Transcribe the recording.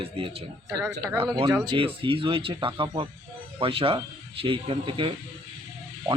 দিয়েছেন। এখন টাকাগুলো কি জাল ছিল? যে সিজ হয়েছে টাকা পয়সা, সেইখান থেকে।